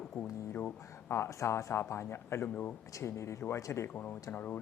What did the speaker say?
အကူအညီတို့အစားအစာဘာညာအဲ့လိုမျိုးအခြေအနေတွေလိုအပ်ချက်တွေအကုန်လုံးကျွန်တော်တို့။